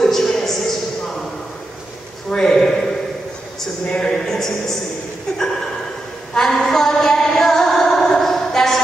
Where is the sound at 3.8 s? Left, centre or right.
Centre.